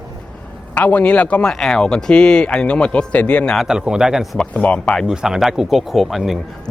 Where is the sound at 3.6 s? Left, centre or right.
Centre.